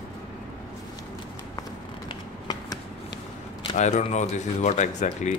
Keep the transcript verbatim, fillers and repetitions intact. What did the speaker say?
I don't know this is what exactly.